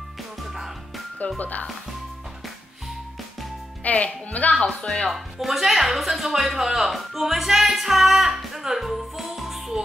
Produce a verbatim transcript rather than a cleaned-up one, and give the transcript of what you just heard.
克洛克达了。克洛克达。哎，我们这样好衰哦。我们现在两个都剩最后一颗了。我们现在差那个鲁夫、索。